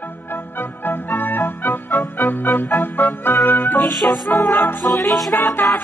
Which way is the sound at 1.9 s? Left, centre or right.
Centre.